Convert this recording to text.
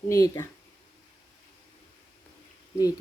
นี่จ้ะ นี่